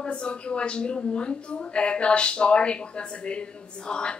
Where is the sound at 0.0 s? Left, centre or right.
Left.